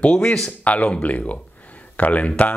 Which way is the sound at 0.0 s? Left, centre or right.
Left.